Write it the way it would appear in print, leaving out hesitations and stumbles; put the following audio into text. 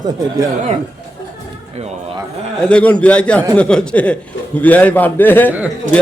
এই দেখুন বিয়াইকে আনন্দ করছে, বিয়াই বার্থডে।